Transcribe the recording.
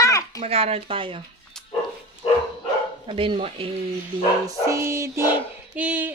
Mag-aral tayo. Sabihin mo, A, B, C, D, E,